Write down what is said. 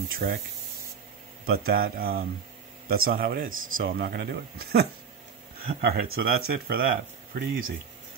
Trick, but that's not how it is, so I'm not going to do it. All right, so that's it for that. Pretty easy.